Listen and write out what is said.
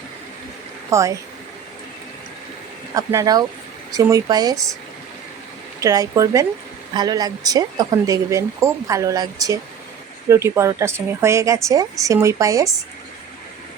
হয়। আপনারাও সিমুই পায়েস ট্রাই করবেন, ভালো লাগছে তখন দেখবেন খুব ভালো লাগছে। রুটি পরোটার সঙ্গে হয়ে গেছে সিমুই পায়েস।